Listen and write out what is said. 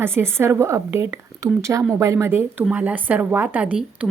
असे सर्व अपडेट तुमच्या मोबाईलमध्ये तुम्हाला सर्वात आधी.